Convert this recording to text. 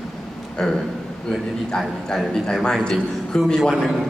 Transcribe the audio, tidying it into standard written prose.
เออคืออันนี้ดีใจดีใจดีใจมากจริงๆคือมีวันหนึ่ง